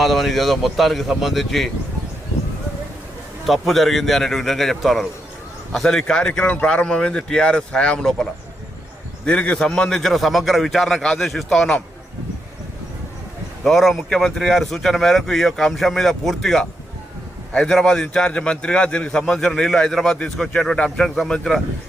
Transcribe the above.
అని ఏదో మొత్తానికి సంబంధించి తప్పు జరిగింది అనే విధంగా చెప్తున్నారు. అసలు ఈ కార్యక్రమం ప్రారంభమైంది టీఆర్ఎస్ హయాం లోపల. దీనికి సంబంధించిన సమగ్ర విచారణకు ఆదేశిస్తా ఉన్నాం. గౌరవ ముఖ్యమంత్రి గారి సూచన మేరకు ఈ యొక్క అంశం మీద పూర్తిగా హైదరాబాద్ ఇన్ఛార్జ్ మంత్రిగా దీనికి సంబంధించిన నీళ్లు హైదరాబాద్ తీసుకొచ్చేటువంటి అంశానికి సంబంధించిన